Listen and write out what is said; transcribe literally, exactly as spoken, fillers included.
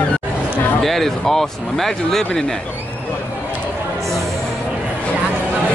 That is awesome. Imagine living in that.